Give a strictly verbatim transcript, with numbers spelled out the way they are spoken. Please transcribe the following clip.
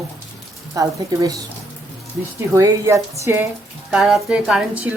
কাল থেকে বেশ বৃষ্টি হয়েই যাচ্ছে। কাল রাত্রে কারেন্ট ছিল।